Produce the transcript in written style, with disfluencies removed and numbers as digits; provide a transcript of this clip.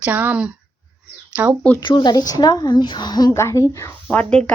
জাম, তাও প্রচুর গাড়ি ছিল। আমি সব গাড়ি অর্ধেক।